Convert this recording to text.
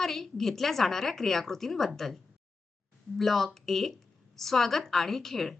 घेतल्या जाणाऱ्या क्रियाकृतींबद्दल. ब्लॉक 1, स्वागत आणि खेळ.